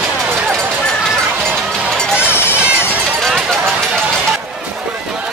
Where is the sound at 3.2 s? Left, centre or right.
Centre.